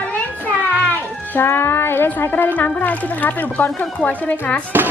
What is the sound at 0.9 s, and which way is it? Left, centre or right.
Speech, left.